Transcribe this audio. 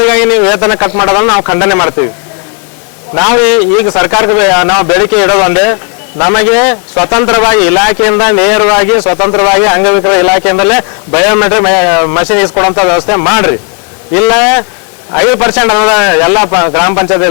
ಹೀಗಾಗಿ ನೀವು ವೇತನ ಕಟ್ ಮಾಡೋದನ್ನು ನಾವು ಖಂಡನೆ ಮಾಡ್ತೀವಿ. ನಾವು ಈಗ ಸರ್ಕಾರಕ್ಕೆ ನಾವು ಬೇಡಿಕೆ ಇಡೋದು ಒಂದೇ, ನಮಗೆ ಸ್ವತಂತ್ರವಾಗಿ ಇಲಾಖೆಯಿಂದ ನೇರವಾಗಿ ಸ್ವತಂತ್ರವಾಗಿ ಅಂಗವಿಕಲ ಇಲಾಖೆಯಿಂದಲೇ ಬಯೋಮೆಟ್ರಿಕ್ ಮಷಿನ್ ಇಸ್ಕೊಡೋಂಥ ವ್ಯವಸ್ಥೆ ಮಾಡ್ರಿ. ಇಲ್ಲ 5% ಅನ್ನೋದ ಎಲ್ಲ ಗ್ರಾಮ ಪಂಚಾಯತ್.